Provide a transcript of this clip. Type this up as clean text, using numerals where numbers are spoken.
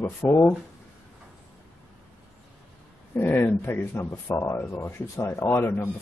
Number 4 and package number 5, or I should say item number